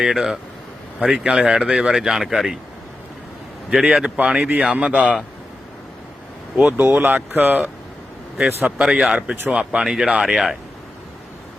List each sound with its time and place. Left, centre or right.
0.0 s speech: centre
3.7 s speech: centre
6.6 s speech: right
6.8 s speech: right
8.8 s speech: centre